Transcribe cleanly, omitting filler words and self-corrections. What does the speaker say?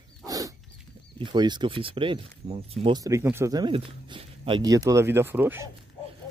E foi isso que eu fiz pra ele. Mostrei que não precisa ter medo. A guia toda a vida frouxa.